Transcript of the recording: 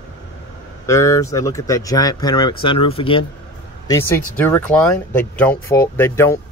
There's a look at that giant panoramic sunroof again. These seats do recline. They don't fold. They don't.